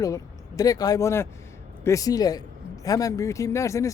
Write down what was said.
Olur. Direkt hayvanı besiyle hemen büyüteyim derseniz.